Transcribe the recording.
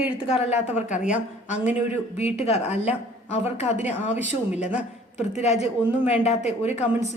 എഴുത്തുകാരല്ലാത്തവർക്കറിയാം, അങ്ങനെ ഒരു വീട്ടുകാർ അല്ല, അവർക്ക് അതിന് ആവശ്യവുമില്ലെന്ന്. പൃഥ്വിരാജ് ഒന്നും വേണ്ടാത്ത ഒരു കമന്റ്സ്.